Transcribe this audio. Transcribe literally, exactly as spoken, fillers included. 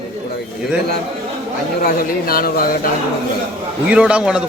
இது? இதெல்லாம் அஞ்சூறுவா சொல்லி நானூறுரூவா கேட்டாலும் கொடுக்குறோம். உயிரோட கொண்டு வந்து.